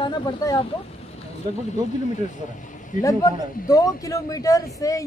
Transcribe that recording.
आना पड़ता है आपको? लगभग 2 किलोमीटर सर। लगभग 2 किलोमीटर से।